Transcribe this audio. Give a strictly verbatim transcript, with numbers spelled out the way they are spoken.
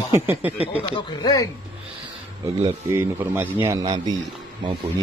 Oh, gak tau gering. Oke, Lur, informasinya nanti mau bunyi.